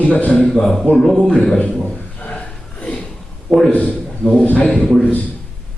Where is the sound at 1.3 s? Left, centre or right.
Centre.